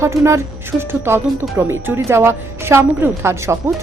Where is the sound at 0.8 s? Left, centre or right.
Right.